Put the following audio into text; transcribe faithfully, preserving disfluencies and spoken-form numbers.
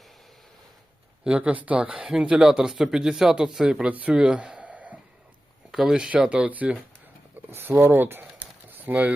Якось так. Вентилятор сто п'ятдесят оцей працює. Колещата оці з ворот.